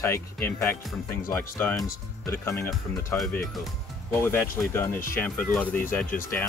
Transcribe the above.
Take impact from things like stones that are coming up from the tow vehicle. What we've actually done is chamfered a lot of these edges down.